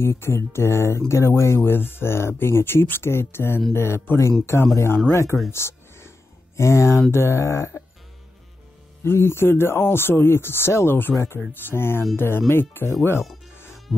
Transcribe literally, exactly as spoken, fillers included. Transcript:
You could uh, get away with uh, being a cheapskate and uh, putting comedy on records. And uh, you could also you could sell those records and uh, make, uh, well,